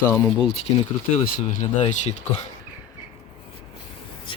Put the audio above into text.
Само болтики не крутилися, виглядає чітко.